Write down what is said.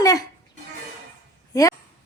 ને. હે?